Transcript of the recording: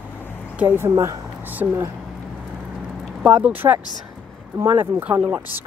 Gave him some Bible tracts, and one of them kind of like